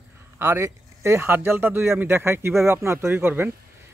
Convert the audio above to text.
আর এই হাত জালটা যদি আমি দেখাই কীভাবে আপনারা তৈরি করবেন।